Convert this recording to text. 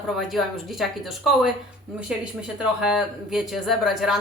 Prowadziłam już dzieciaki do szkoły. Musieliśmy się trochę, wiecie, zebrać rano.